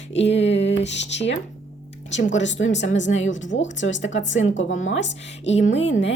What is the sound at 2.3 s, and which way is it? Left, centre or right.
Music, left.